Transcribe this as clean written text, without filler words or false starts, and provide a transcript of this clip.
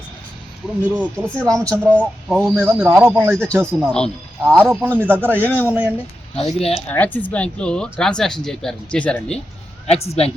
ఇప్పుడు మీరు తులసి రామచంద్రరావు ప్రభు మీద మీరు ఆరోపణలు అయితే చేస్తున్నారు. అవును. ఆ ఆరోపణలు మీ దగ్గర ఏమేమి ఉన్నాయండి? నా దగ్గర యాక్సిస్ బ్యాంక్లో ట్రాన్సాక్షన్ చేశారండి. Axis bank.